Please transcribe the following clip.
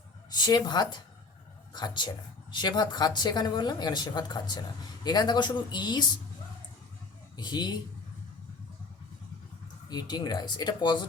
সে ভাত খাচ্ছে না। সে ভাত খাচ্ছে এখানে বললাম, এখানে সে ভাত খাচ্ছে না। এখানে দেখো শুধু is he eating rice, এটা পজিটিভ।